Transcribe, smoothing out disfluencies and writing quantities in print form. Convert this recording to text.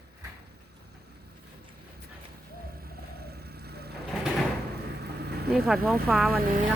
นี่ค่ะท้องฟ้าวันนี้นะ